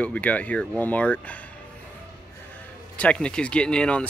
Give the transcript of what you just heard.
What we got here at Walmart. Teknic is getting in on the